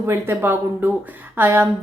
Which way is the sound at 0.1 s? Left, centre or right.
Right.